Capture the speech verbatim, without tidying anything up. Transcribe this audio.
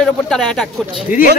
ওপর তারা অ্যাটাক করছে।